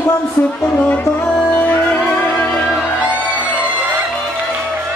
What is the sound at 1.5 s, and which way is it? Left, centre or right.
Music, left.